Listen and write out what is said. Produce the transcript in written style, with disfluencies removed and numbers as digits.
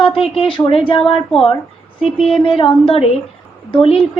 থেকে সরে যাওয়ার পর সিপিএমের অন্দরে দলিল।